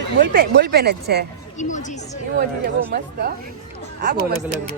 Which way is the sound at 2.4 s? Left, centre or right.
Right.